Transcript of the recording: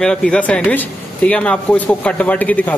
मेरा pizza sandwich, ठीक है। मैं आपको इसको कट what के दिखा।